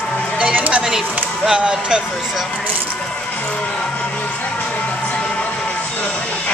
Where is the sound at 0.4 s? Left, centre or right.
Right.